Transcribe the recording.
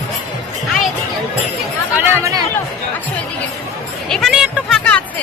আয় এদিকে। চলো, মানে আসো এদিকে, এখানে একটু ফাঁকা আছে।